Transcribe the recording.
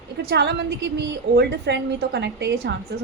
ఇక్కడ చాలా మందికి మీ ఓల్డ్ ఫ్రెండ్ మీతో కనెక్ట్ అయ్యే ఛాన్సెస్.